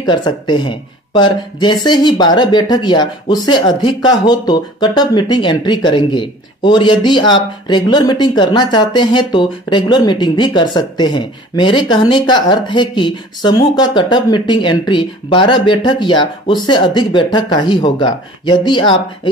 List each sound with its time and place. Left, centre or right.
0.0 s speech: centre